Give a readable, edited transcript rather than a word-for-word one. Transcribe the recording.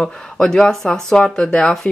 odioasa soartă de a fi